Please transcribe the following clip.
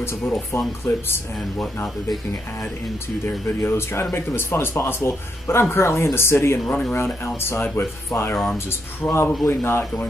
Of little fun clips and whatnot that they can add into their videos, trying to make them as fun as possible. But I'm currently in the city and running around outside with firearms is probably not going